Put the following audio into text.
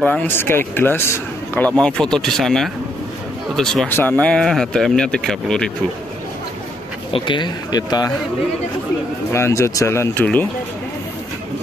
Orang Sky Glass, kalau mau foto di sana, foto suasana HTM-nya 30.000. Oke, kita lanjut jalan dulu.